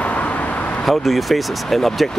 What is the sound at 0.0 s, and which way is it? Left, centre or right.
Vehicle, left.